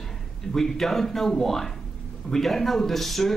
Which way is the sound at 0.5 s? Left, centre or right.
Centre.